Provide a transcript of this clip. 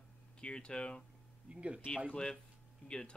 Kirito. You can get a Heathcliff. You can get a